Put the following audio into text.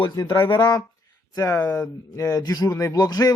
Вольтні драйвера, це дежурний блок живлення.